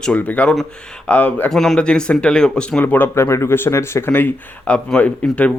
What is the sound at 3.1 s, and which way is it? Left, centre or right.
Speech, left.